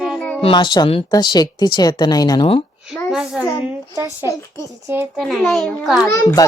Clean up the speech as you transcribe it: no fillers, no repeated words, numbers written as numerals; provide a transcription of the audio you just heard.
మా సొంత శక్తి చేతనైనను మా సొంత శక్తి చేతనైనను కాదు.